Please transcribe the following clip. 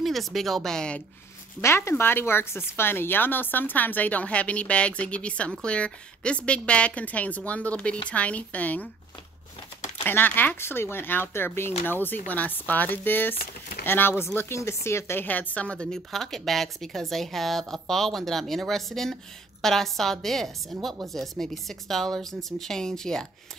Me this big old bag. Bath and Body Works is funny. Y'all know sometimes they don't have any bags. They give you something clear. This big bag contains one little bitty tiny thing. And I actually went out there being nosy when I spotted this. And I was looking to see if they had some of the new PocketBacs because they have a fall one that I'm interested in. But I saw this. And what was this? Maybe $6 and some change. Yeah.